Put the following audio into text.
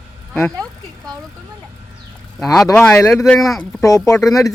ആ, അത് വായലെടുത്തേക്കണ ടോപ്പ് വാട്ടറിൽ നിന്ന്.